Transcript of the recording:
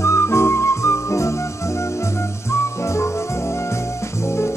(no speech)